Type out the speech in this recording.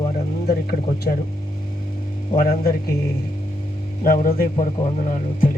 వారందరూ ఇక్కడికి వచ్చారు. వారందరికీ నా హృదయపూర్వక వందనాలు.